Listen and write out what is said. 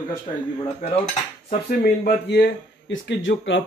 का स्टाइल भी बड़ा प्यारा। और सबसे मेन बात ये है, इसके जो कप।